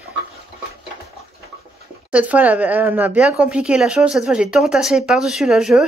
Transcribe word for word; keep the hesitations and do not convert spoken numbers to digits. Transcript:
Cette fois, elle a bien compliqué la chose. Cette fois, j'ai tout entassé par-dessus le jeu.